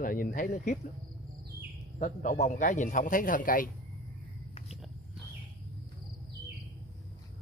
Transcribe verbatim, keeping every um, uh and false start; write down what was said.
Là nhìn thấy nó khiếp lắm. Tết trổ bông cái nhìn không thấy thân cây.